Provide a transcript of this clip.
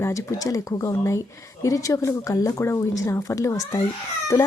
రాజపూజ్యాలు ఎక్కువగా ఉన్నాయి. నిరుద్యోగులకు కల్లో కూడా ఊహించిన ఆఫర్లు వస్తాయి. తులా.